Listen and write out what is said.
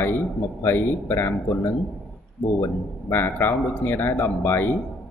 25គុណនឹង4បាទក្រោមដូចគ្នាដែរ18។